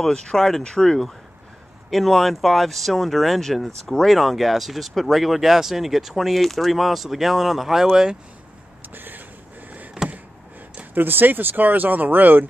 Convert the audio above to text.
Volvo's tried and true inline 5-cylinder engine. It's great on gas. You just put regular gas in, you get 28, 30 miles to the gallon on the highway. They're the safest cars on the road.